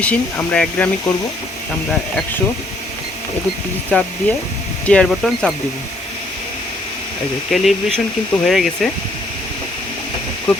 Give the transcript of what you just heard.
Machine আমরা 1 গ্রামই করব। আমরা 131 চাপ দিয়ে টিয়ার বাটন চাপ দিব। এই যে ক্যালিব্রেশন কিন্তু হয়ে গেছে। খুব।